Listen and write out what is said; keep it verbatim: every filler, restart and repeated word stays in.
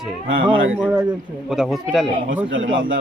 হ্যাঁ, মারা গেছে। কোথায়, হসপিটালে? হসপিটালে, মালদা।